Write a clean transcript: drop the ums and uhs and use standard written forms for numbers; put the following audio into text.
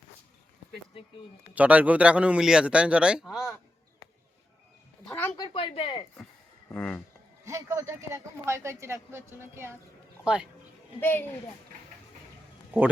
চটাই কবিতা এখনো মিলিয়ে আছে, তাই না চটাই? হ্যাঁ, ধরাম করে পড়বে। হুম। কৌটা কিরকম ভয় করছে, রাখতে পারছো না কি আর? কয়? বেরিয়ে।